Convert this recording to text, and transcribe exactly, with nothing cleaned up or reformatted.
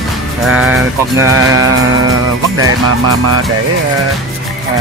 À, còn à, vấn đề mà mà mà để à,